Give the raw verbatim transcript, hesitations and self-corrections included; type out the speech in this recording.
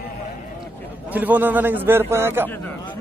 Telefon nomeringizni berib qo'ying, aka.